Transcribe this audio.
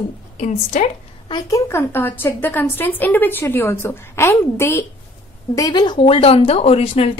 Instead, I can check the constraints individually also, and they will hold on the original.